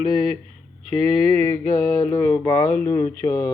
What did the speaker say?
ছেয়ে গেল বালুচর।